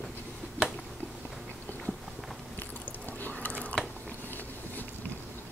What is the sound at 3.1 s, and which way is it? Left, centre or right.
Water, left.